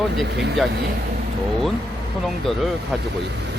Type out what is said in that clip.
이제 굉장히 좋은 효능도를 가지고.